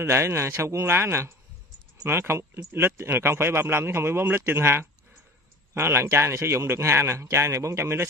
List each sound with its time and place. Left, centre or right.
0.0 s speech: right